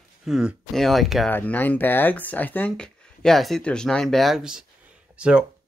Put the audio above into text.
Yeah, like 9 bags, I think. Yeah, I think there's 9 bags. So.